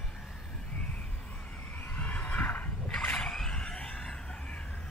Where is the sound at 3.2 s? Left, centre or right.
Centre.